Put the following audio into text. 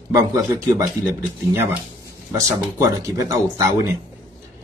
ဘၣ်မနုၤအသုခံဂၤဘၣ်သံလဲၣ် ပတသ့ၣ်ညါဘၣ်. ဘၣ်ဆၣ်ပကကွၢ်ဒီးက့ၤဖဲတၢ်အိၣ်သးဝဲန့ၣ်